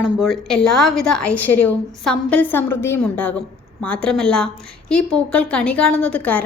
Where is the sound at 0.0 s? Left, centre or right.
Centre.